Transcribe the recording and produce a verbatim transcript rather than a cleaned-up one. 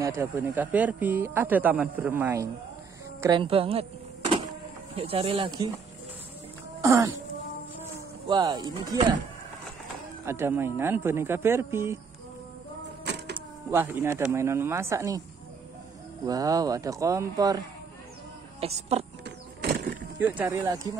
Ada boneka Barbie, ada taman bermain. Keren banget. Yuk cari lagi. Wah, ini dia. Ada mainan boneka Barbie. Wah, ini ada mainan memasak nih. Wow, ada kompor. Expert. Yuk cari lagi.